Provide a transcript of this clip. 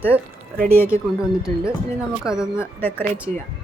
റെഡിയാക്കി കൊണ്ടുവന്നിട്ടുണ്ട്. ഇനി നമുക്കതൊന്ന് ഡെക്കറേറ്റ് ചെയ്യാം.